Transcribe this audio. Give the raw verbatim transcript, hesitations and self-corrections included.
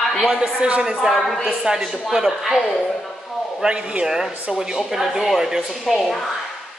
One decision is that we've decided to put a pole right here. So when you open the door, there's a pole.